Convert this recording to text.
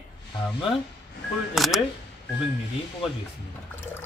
다음은 콜드를 500ml 뽑아주겠습니다.